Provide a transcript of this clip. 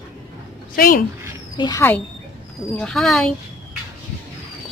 Zane, say hi. Sabi niyo, hi.